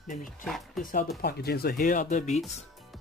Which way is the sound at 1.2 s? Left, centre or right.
Left.